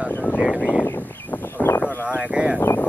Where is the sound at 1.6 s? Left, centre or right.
Left.